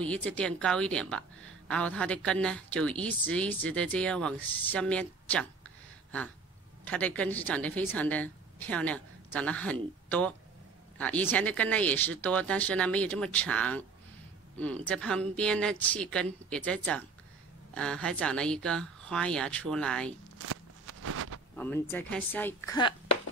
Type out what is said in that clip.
一直垫高一点吧，然后它的根呢就一直一直的这样往下面长，啊，它的根是长得非常的漂亮，长了很多，啊，以前的根呢也是多，但是呢没有这么长，这旁边的气根也在长，还长了一个花芽出来。我们再看下一颗。